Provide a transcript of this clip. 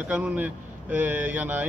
Κάνουν για να